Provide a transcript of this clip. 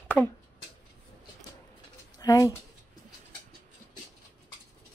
Kom. Hi.